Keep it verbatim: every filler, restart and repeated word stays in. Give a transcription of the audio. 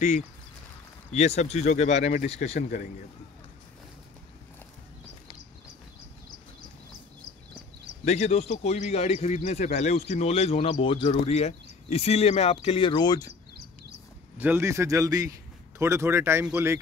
ये सब चीज़ों के बारे में डिस्कशन करेंगे अभी। देखिए दोस्तों, कोई भी गाड़ी खरीदने से पहले उसकी नॉलेज होना बहुत ज़रूरी है, इसीलिए मैं आपके लिए रोज़ जल्दी से जल्दी थोड़े थोड़े टाइम को लेकर।